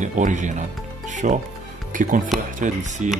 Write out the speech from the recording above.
Original. شو كيكون فيها حتى هاد ال signe.